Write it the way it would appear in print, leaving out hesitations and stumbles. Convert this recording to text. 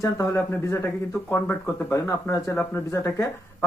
চান তাহলে আপনি ভিসাটাকে কিন্তু কনভার্ট করতে পারেন। আপনারা চাইলে আপনার ভিসাটাকে।